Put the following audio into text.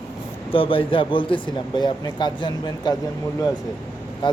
তো ভাই যা বলতেছিলাম ভাই, আপনি কাজ জানবেন, কাজের মূল্য আছে। কাজ।